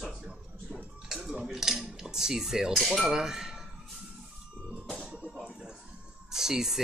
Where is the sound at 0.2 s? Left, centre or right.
Right.